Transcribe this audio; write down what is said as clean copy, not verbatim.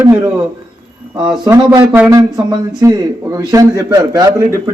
మీరు సోనాబాయి పరిణయంకి సంబంధించి ఒక విషయాన్ని చెప్పారు. ప్యాపిలి డిప్యూటీ.